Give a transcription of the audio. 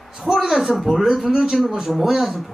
소리가 있으면 본래 들려지는 것이고 모양이 있으면.